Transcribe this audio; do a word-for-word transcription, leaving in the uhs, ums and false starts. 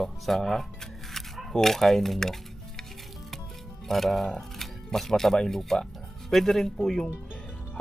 Sa huhukayin ninyo para mas mataba yung lupa. Pwede rin po yung